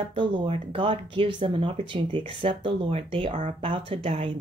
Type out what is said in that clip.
The Lord, God gives them an opportunity to accept the Lord. They are about to die.